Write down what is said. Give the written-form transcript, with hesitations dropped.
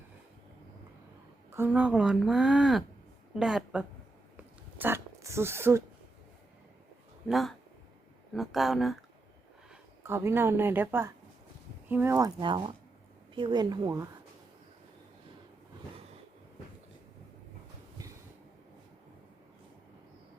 ข้างนอกร้อนมาก แดดแบบ จัดสุดๆเนาะ เนาะก้าวเนาะ ขอพี่นอนหน่อยได้ปะ พี่ไม่ไหวแล้วอะ พี่เวียนหัว